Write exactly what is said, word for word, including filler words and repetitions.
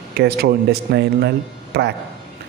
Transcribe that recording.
Gastrointestinal tract.